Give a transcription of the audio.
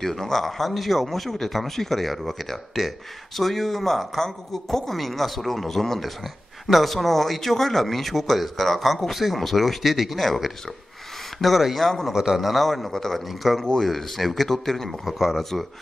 いうのが、反日が面白くて楽しいからやるわけであって、そういう韓国国民がそれを望むんですね。だから一応彼らは民主国家ですから、韓国政府もそれを否定できないわけですよ。だから慰安婦の方は7割の方が日韓合意をですね、受け取っているにもかかわらず、